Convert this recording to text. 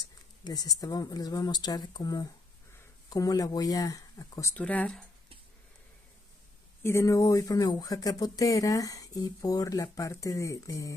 Les voy a mostrar cómo la voy a costurar. Y de nuevo voy por mi aguja capotera y por la parte de